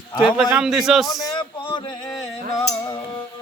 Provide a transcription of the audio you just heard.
তুই একটা কাম দিছস। মনে পড়ে না।